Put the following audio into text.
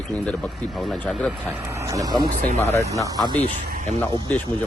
અંદર ભક્તિ ભાવના જાગૃત થાય અને પ્રમુખ સ્વામી મહારાજના આદેશ, એમના ઉપદેશ મુજબ.